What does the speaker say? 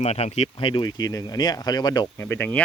มาทำคลิปให้ดูอีกทีหนึ่งอันเนี้ยเขาเรียกว่าดกเนี่ยเป็นอย่างเงี้ย